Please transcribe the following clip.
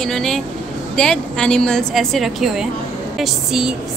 इन्होंने dead animals ऐसे रखे हुए हैं। सी।